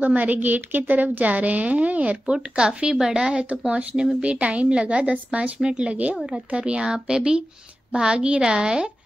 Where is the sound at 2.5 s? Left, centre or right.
Right.